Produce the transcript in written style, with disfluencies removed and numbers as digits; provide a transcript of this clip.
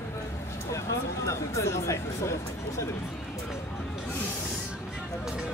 そんなクソダサい。おしゃれです。